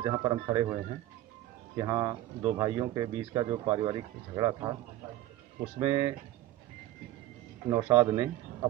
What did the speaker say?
जहां पर हम खड़े हुए हैं, यहाँ दो भाइयों के बीच का जो पारिवारिक झगड़ा था, उसमें नौशाद ने।